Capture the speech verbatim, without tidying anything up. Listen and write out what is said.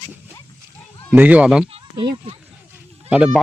দেখি বাদাম। আরে।